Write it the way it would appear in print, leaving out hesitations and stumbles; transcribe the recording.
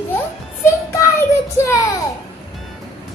இது சிங்க் ஆயிடுச்சு.